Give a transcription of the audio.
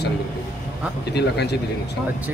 किती लाखांचे दिले नुकसान?